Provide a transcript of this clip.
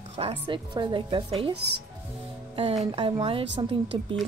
classic for like the face, and I wanted something to be